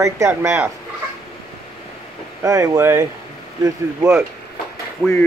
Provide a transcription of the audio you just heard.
Break that mask. Anyway, this is what we